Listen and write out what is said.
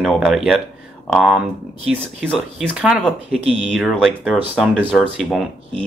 Know about it yet. He's kind of a picky eater. Like, there are some desserts he won't eat.